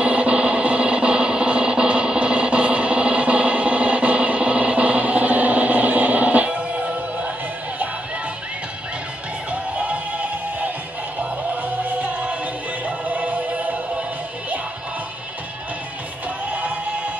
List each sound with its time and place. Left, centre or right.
0.0 s music: right
9.5 s music: right
11.7 s music: right
16.4 s music: right